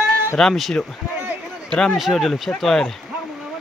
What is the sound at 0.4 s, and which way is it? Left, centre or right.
Speech, centre.